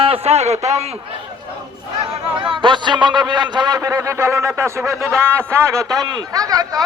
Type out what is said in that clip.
স্বাগতম। পশ্চিমবঙ্গ বিধানসভার বিরোধী দলনেতা শুভেন্দু দাস স্বাগতম।